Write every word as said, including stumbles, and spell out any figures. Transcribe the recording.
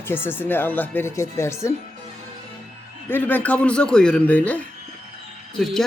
Kesesine Allah bereket versin. Böyle ben kavanoza koyuyorum böyle. Türkan.